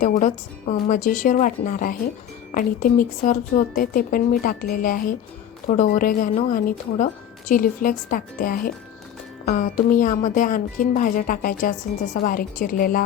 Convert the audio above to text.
तेवढंच मजेशीर वाटणार आहे. आणि ते मिक्सर होते ते पण मी टाकलेले आहे. थोडं ओरेगॅनो आणि थोडं चिली फ्लेक्स टाकते आहे. तुम्ही यामध्ये आणखीन भाज्या टाकायच्या असेल, जसं बारीक चिरलेला.